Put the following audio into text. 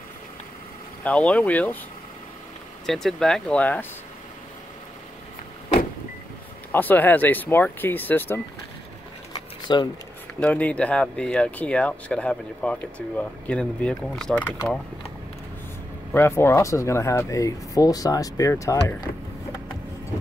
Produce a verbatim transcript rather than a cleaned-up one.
Alloy wheels, tinted back glass. Also has a smart key system, so no need to have the uh, key out. Just gotta have it in your pocket to uh, get in the vehicle and start the car. RAV four also is gonna have a full-size spare tire.